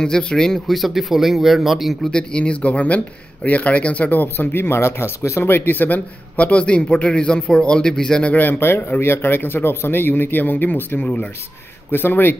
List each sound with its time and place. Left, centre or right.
0.0 s a man's voice: centre
2.0 s speech: centre
8.3 s speech: left
8.5 s a man's voice: left
11.0 s speech: left
11.9 s speech: left